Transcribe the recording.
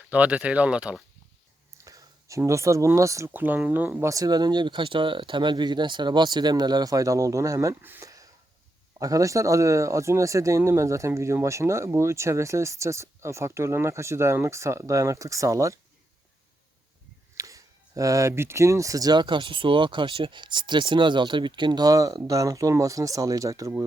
Daha detaylı anlatalım. Şimdi dostlar, bunu nasıl kullanıldığını bahsetmeden önce birkaç daha temel bilgiden size bahsedeyim, nelere faydalı olduğunu hemen. Arkadaşlar, az önce size değindim ben zaten videonun başında. Bu çevresel stres faktörlerine karşı dayanıklık sağlar. Bitkinin sıcağa karşı, soğuğa karşı stresini azaltır. Bitkinin daha dayanıklı olmasını sağlayacaktır bu.